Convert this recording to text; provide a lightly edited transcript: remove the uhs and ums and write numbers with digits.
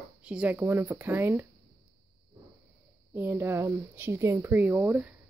She's like one of a kind. And she's getting pretty old.